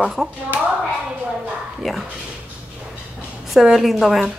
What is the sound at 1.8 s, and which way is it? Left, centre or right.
Speech, centre.